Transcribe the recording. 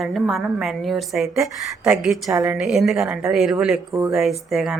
మనం మెన్యూర్స్ అయితే తగ్గించాలండి. ఎందుకని అంటారు, ఎరువులు ఎక్కువగా ఇస్తే కనుక.